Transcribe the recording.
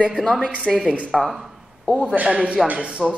The economic savings are all the energy and resources.